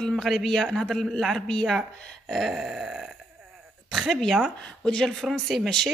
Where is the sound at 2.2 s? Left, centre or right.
Centre.